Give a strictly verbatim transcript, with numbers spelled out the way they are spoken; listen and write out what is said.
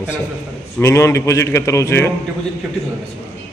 Finance ବ୍ୟବସ୍ଥା। Minimum deposit କେତେ ରହୁଛି? Deposit fifty thousand ଆସିବ।